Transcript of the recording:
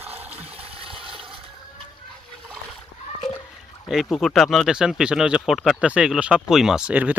এই পুকুরটা আপনারা দেখছেন, পিছনে ওই যে ফোট কাটতেছে, এগুলো সব কই মাছ। এর ভিতরে।